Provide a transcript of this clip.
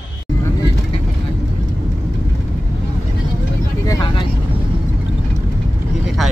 के खाए?